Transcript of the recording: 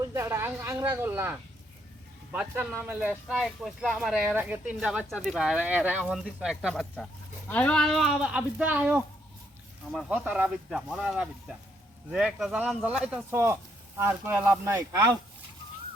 আংরা করলা বাচ্চার নাম এলে স্ট্রাইক কইসলা আমার এর আগে তিনটা বাচ্চা দিবা, এর এখন দিছ একটা বাচ্চা। আয়ো আয়ো আবিদ্যা আয়ো, আমার হতার আবিদ্যা মরার আবিদ্যা, যে একটা জ্বালান জ্বালাইতেছ আর কয়ে লাভ নাই, খাও।